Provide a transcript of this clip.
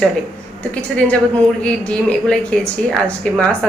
চলে। তো কিছুদিন যাবৎ মুরগি, ডিম এগুলাই খেয়েছি, আজকে মাছ।